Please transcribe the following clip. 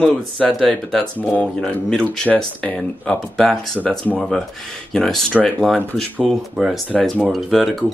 With Saturday, but that's more, you know, middle chest and upper back, so that's more of a, you know, straight line push-pull, whereas today's more of a vertical.